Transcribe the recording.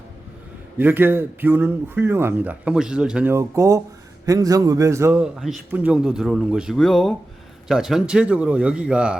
이렇게 view는 훌륭합니다. 혐오시설 전혀 없고 횡성읍에서 한 10분 정도 들어오는 것이고요. 자, 전체적으로 여기가